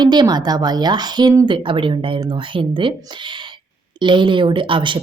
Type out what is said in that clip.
മാതാവായ ഹിന്ദ് അവിടെ ഉണ്ടായിരുന്നു. ഹിന്ദ് ലൈലയോട്.